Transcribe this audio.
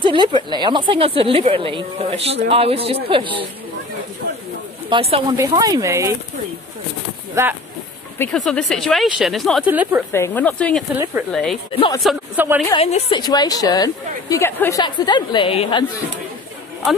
Deliberately. I'm not saying I was deliberately pushed. I was just pushed by someone behind me that because of the situation. It's not a deliberate thing. We're not doing it deliberately. Not someone, you know, in this situation, you get pushed accidentally. And I'm